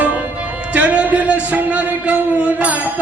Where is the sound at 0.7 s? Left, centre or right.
Right.